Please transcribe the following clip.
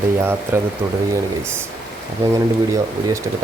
യാത്ര അത് തുടരുകയാണ് ഗൈസ്. അപ്പോൾ എങ്ങനെയുണ്ട് വീഡിയോ? വീഡിയോ ഇഷ്ടപ്പെട്ട?